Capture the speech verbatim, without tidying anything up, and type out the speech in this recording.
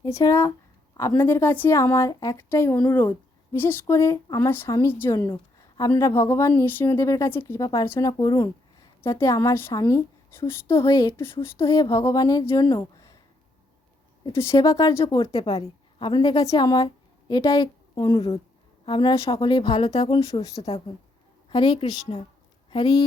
এছাড়া আপনাদের কাছে আমার একটাই অনুরোধ, বিশেষ করে আমার স্বামীর জন্য, আপনারা ভগবান নৃসিংহদেবের কাছে কৃপা প্রার্থনা করুন, যাতে আমার স্বামী সুস্থ হয়ে, একটু সুস্থ হয়ে ভগবানের জন্য একটু সেবা কার্য করতে পারে। আপনাদের কাছে আমার এটাই অনুরোধ। আপনারা সকলেই ভালো থাকুন, সুস্থ থাকুন। হরে কৃষ্ণ, হরি।